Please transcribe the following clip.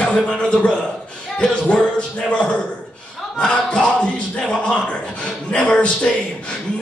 Shove him under the rug. His words never heard. My God, he's never honored, never esteemed.